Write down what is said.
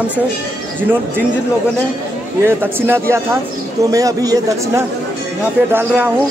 से जिन जिन लोगों ने ये दक्षिणा दिया था, तो मैं अभी ये दक्षिणा यहाँ पे डाल रहा हूँ।